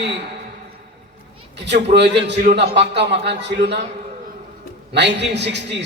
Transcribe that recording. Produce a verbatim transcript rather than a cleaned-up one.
কিছু প্রয়োজন ছিল না, পাক্কা মাকান ছিল না। Nineteen sixty.